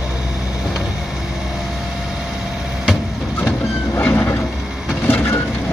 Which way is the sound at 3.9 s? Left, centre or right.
Left.